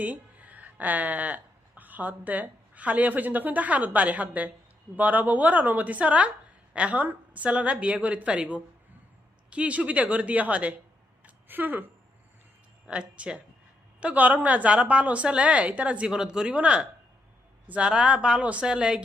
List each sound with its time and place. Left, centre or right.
0.0 s a woman's voice: right
12.9 s a woman's voice: centre